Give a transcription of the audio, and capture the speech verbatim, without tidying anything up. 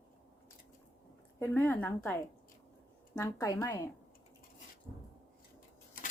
เห็นไหมอ่ะหนังไก่ หนังไก่ไหมอะ